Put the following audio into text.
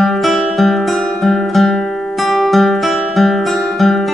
(no speech)